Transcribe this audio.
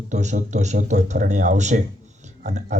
શોધતો શોધતો શોધતો ફરણી આવશે અને આ.